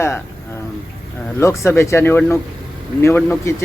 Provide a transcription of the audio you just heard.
लोकसभेच्या निवडणुकीचे.